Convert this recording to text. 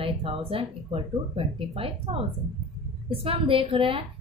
1000 equal to 25,000। इसमें हम देख रहे हैं।